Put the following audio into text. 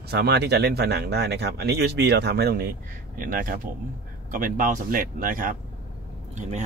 สามารถที่จะเล่นไฟหนังได้นะครับ อันนี้ USB เราทำให้ตรงนี้นะครับผมก็เป็นเบ้าสำเร็จนะครับ เห็นไหมฮะ